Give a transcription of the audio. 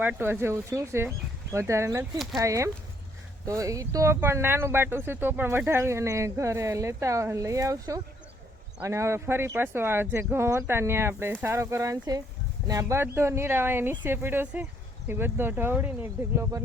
બાટવા જેવું થયું છે, વધારે નથી થાય એમ તો. એ તો પણ નાનું બાટું છે તો પણ વઢાવી અને ઘરે લઈ આવશું. અને હવે ફરી પાછો આ જે ઘઉં હતા ત્યાં આપણે સારો કરવાનો છે. અને આ બધો નીરાવ અહીંયા નીચે પડ્યો છે, એ બધો ઢવળીને એક ઢગલો કરી.